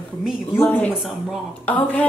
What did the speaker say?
For me if you doing something wrong. Okay.